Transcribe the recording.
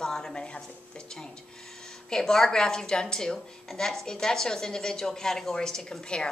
Bottom, and it has the change. Okay, bar graph you've done too, and that shows individual categories to compare.